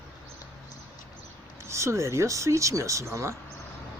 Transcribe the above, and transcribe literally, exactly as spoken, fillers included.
Su veriyor, su içmiyorsun ama.